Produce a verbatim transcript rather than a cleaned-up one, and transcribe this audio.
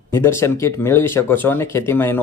નિદર્શન કીટ મેળવી શકો છો અને ખેતીમાં એનો.